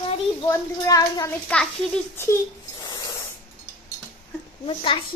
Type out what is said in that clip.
Sorry বন্ধুরা, আমি কাশি দিচ্ছি, আমি কাশি।